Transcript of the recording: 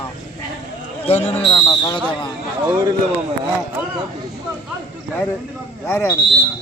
நின்னுங்கிறான்டா சகதேவன். அவரு இல்லை மாமா. யாரு யார் யாரு?